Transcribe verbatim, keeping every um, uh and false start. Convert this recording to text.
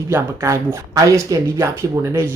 ည်းပြမကိုင်းဘူး။ Ajax ကနည်းပြဖြစ်ဖို့နည်းနည်း။